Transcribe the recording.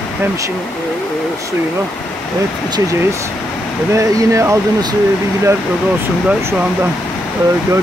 Hemşin suyunu evet içeceğiz. Ve yine aldığımız bilgiler doğrultusunda şu anda.